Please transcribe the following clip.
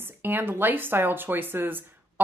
And lifestyle choices.